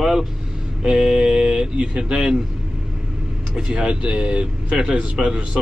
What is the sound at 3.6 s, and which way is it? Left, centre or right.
A man's voice, right.